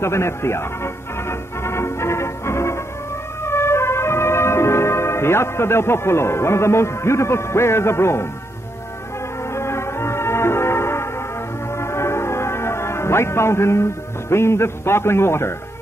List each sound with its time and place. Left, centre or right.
0.0 s music: left
9.5 s music: left
14.3 s a man's voice: left